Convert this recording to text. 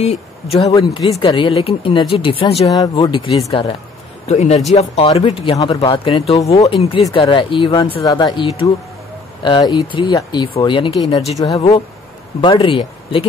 जो है वो इंक्रीज कर रही है, लेकिन एनर्जी डिफरेंस जो है वो डिक्रीज कर रहा है। तो energy of orbit यहाँ पर बात करें तो वो इंक्रीज कर रहा है, E1 से ज़्यादा E2, E3 या E4, यानी कि एनर्जी जो है वो बढ़ रही है, लेकिन।